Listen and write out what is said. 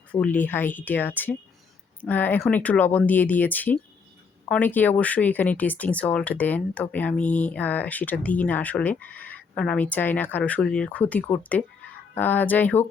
Fully high হিটে আছে। এখন একটু লবণ দিয়ে দিয়েছি। অনেকেই অবশ্যই এখানে টেস্টিং সল্ট দেন, তবে আমি সেটা দিই না আসলে, কারণ আমি চাই না কারো শরীরের ক্ষতি করতে। যাই হোক।